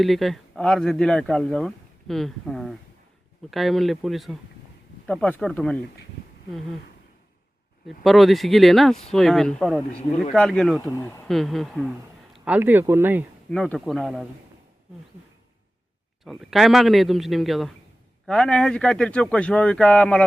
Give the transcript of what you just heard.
दिली काय? अर्ज दिलाय काल जाऊन. हां. मग काय म्हणले पोलीस? तपास करतो म्हणले. परवा दिवशी गेले ना सोयाबीन? परवा दिवशी गेली, काल गेलो होतो मी. आलती का कोण नाही? नव्हतं कोण आला अजून. चालतंय. काय मागणी आहे तुमची नेमकी आता? काय नाही, ह्याची काहीतरी चौकशी व्हावी का मला.